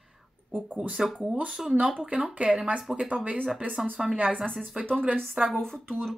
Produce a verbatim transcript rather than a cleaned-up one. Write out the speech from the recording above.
o, o seu curso, não porque não querem, mas porque talvez a pressão dos familiares narcisistas foi tão grande que estragou o futuro.